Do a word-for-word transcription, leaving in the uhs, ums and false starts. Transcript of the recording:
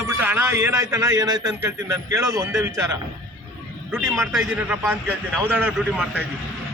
ಬಿಟ್ಟು ಅಣ್ಣ ಏನಾಯ್ತಣ್ಣ ಏನಾಯ್ತು ಅಂತ ಕೇಳ್ತೀನಿ. ನಾನು ಕೇಳೋದು ಒಂದೇ ವಿಚಾರ, ಡ್ಯೂಟಿ ಮಾಡ್ತಾ ಇದ್ದೀನಪ್ಪ ಅಂತ ಕೇಳ್ತೀನಿ. ಹೌದಣ್ಣ, ಡ್ಯೂಟಿ ಮಾಡ್ತಾ ಇದ್ದೀನಿ.